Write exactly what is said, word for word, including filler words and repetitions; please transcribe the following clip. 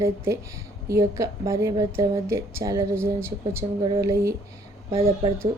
ఈ యొక్క భార్యాభర్తల మధ్య చాలా రోజుల నుంచి కొంచెం గొడవలు అయ్యి బాధపడుతూ.